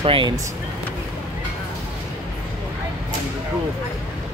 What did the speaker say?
Trains. Cool.